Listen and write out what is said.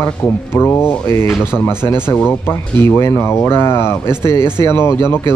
Compró los almacenes Europa y bueno, ahora este ya no quedó.